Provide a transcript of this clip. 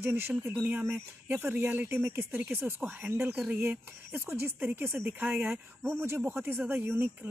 Imagination की दुनिया में या फिर रियलिटी में किस तरीके से उसको हैंडल कर रही है, इसको जिस तरीके से दिखाया गया है वो मुझे बहुत ही ज़्यादा यूनिक।